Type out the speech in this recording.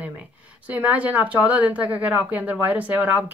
में। So imagine आप 14 दिन तक अगर आपके अंदर वायरस है और आप।